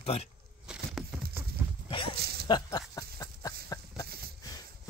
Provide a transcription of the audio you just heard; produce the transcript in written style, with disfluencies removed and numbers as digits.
Bud.